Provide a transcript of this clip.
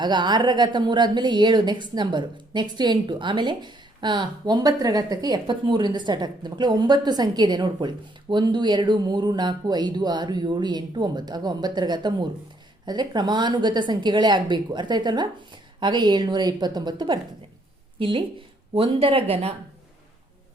ಆಗ 6ರ ಘಾತ 3 ಆದಮೇಲೆ 7 next number, next 8, ಆಮೇಲೆ 9ರ ಘಾತಕ್ಕೆ 73ರಿಂದ ಸ್ಟಾರ್ಟ್ ಆಗ್ತದೆ ಮಕ್ಕಳು. 9 ಸಂಖ್ಯೆ ಇದೆ ನೋಡ್ಕೊಳ್ಳಿ. 1 2 3 4 5 6 7 8 9. ಆಗ 9ರ ಘಾತ 3. ಆದರೆ ಕ್ರಮಾನುಗತ ಸಂಖ್ಯೆಗಳೇ ಆಗಬೇಕು, ಅರ್ಥ ಆಯ್ತಲ್ವಾ? ಆಗ 729 ಬರ್ತದೆ. ಇಲ್ಲಿ 1ರ ಘನ.